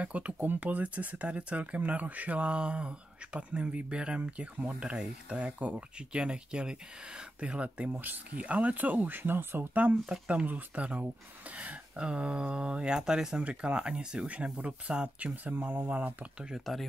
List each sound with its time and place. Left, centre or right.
0.0 s speech: right
0.4 s speech: right
6.1 s speech: right
7.9 s speech: right
10.4 s speech: right; by 13.4 s centre
13.4 s speech: right
16.7 s speech: centre